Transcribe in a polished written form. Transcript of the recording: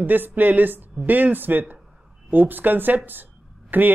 This playlist deals with OOPS concepts, create.